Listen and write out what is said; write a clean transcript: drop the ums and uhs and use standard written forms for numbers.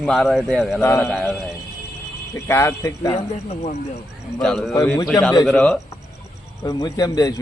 મારો એ તો યાર વહેલા વહેલા કાયો થાય. એ કાયા થઈ. તું એમ બેસ ને હું આમ બેહું. ચાલુ કોઈ હું ચેમ બેસું? ચાલુ કરો. કોઈ હું ચેમ બેસું?